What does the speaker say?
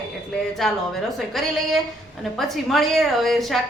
એટલે ચાલો હવે રસોઈ કરી લઈએ અને પછી મળીએ. હવે શાક.